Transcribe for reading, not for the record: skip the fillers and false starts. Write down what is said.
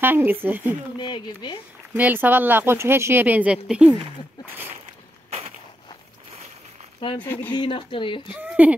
Hangisi? Ne gibi? Melisa vallahi koçu her şeye benzetti. Dayım sanki din kırıyor.